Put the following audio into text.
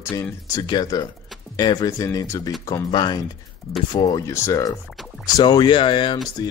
Together. Everything needs to be combined before you serve. So here I am still.